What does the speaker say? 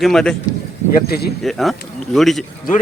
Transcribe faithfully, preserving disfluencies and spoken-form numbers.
किंमत आहे? एकट्याची. ए, हां, जोडीची. जोडी.